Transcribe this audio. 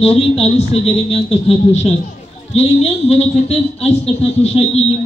Նորի տալիս է Երեմյան կրթաթոշակ։ Երեմյան, որովհետև այս կրթաթոշակի։